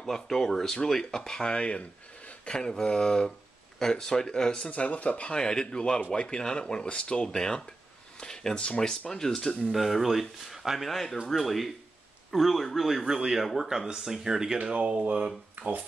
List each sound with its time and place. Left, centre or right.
0.0 s speech: centre
1.4 s speech: left
2.4 s speech: centre
4.6 s speech: left; by 7.6 s centre
8.2 s a sound: centre
8.5 s speech: left
9.7 s speech: centre
13.0 s speech: centre
13.4 s speech: centre
14.6 s speech: right
15.6 s speech: right